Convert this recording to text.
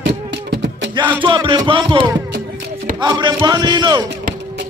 Yɛanto ɔberempɔn ko. Ɔberempɔn no yi no.